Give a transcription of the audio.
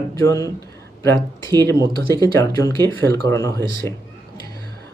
জন প্রার্থীর মধ্য থেকে চারজনকে ফেল করানো হয়েছে।